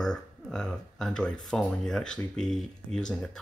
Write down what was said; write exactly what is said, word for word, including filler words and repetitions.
Uh, Android phone, you'd actually be using a